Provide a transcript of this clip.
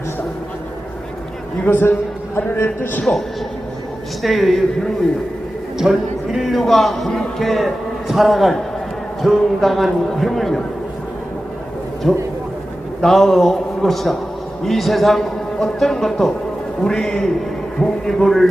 것이다. 이것은 하늘의 뜻이고 시대의 흐름이며 전 인류가 함께 살아갈 정당한 흐름이며 나온 것이다. 이 세상 어떤 것도 우리 독립을